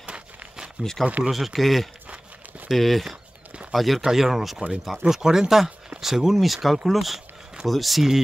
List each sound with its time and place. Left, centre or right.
0.0 s walk: right
0.8 s speech: right
1.3 s speech: centre